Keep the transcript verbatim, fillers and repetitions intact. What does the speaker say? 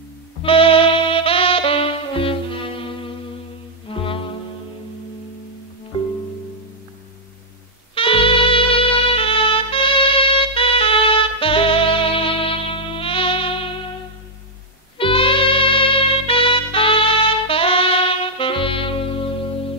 (no speech)